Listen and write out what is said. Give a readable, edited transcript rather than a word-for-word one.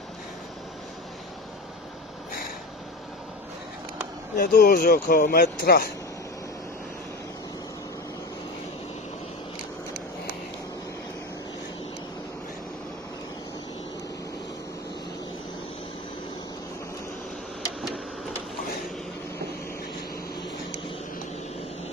Nieduży, około metra.